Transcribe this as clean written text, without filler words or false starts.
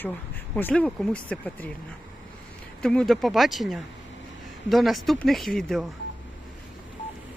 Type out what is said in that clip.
Можливо, комусь це потрібно. Тому до побачення, до наступних відео.